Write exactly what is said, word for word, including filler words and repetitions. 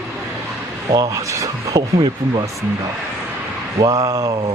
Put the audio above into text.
와, 진짜 너무 예쁜 것 같습니다. Wow.